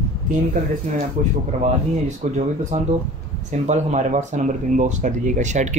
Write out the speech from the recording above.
तीन कलर इसमें मैंने आपको शो करवा दी हैं, जिसको जो भी पसंद हो सिंपल हमारे व्हाट्सएप नंबर पर इनबॉक्स कर दीजिएगा। शर्ट की।